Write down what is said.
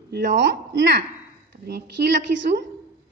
લો ના. તો આપણે ખી લખીશું.